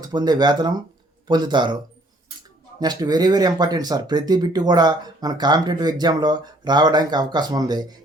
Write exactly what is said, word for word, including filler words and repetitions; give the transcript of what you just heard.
పొందే వేతనం పొందుతారు. Next very very important sir, ప్రతి బిట్టు కూడా మన కాంపిటేటివ్ ఎగ్జామ్లో రావడానికి అవకాశం ఉంది.